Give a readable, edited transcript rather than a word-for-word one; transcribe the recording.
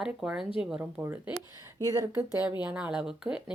குழஞ்சி வரும் பொழுது இதற்கு தேவையான அளவுக்கு.